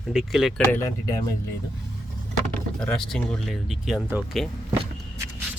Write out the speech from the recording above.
డిక్కీలు ఎక్కడ ఎలాంటి డ్యామేజ్ లేదు, రస్టింగ్ కూడా లేదు, డిక్కీ అంతా ఓకే.